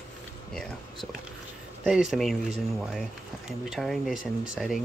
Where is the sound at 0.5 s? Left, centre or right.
Centre.